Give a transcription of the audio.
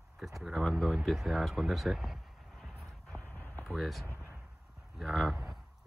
Que estoy grabando empiece a esconderse, pues ya.